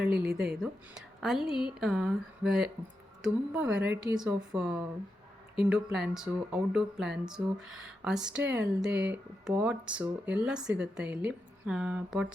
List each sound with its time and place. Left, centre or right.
0.1 s speech: right
0.5 s speech: centre
3.9 s speech: centre
4.4 s speech: centre